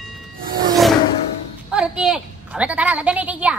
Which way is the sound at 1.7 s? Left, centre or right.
Centre.